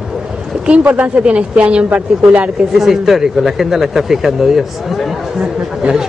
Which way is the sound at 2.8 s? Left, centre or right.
Centre.